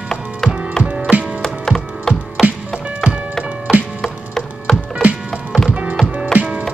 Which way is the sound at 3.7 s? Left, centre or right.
Centre.